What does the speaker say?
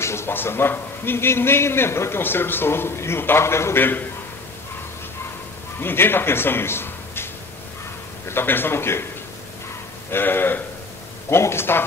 Pessoas passando lá, ninguém nem lembrando que é um ser absoluto, imutável dentro dele. Ninguém está pensando nisso. Ele está pensando o quê? Como que está a